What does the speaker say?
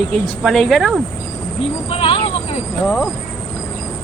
Cage pala yung ganun. Hindi mo pala hawak eh. Oo.